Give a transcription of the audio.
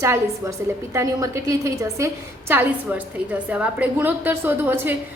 40 વર્ષ. એટલે પિતાની ઉંમર કેટલી થઈ જશે? 40 વર્ષ થઈ જશે. હવે આપણે ગુણોત્તર શોધવો છે.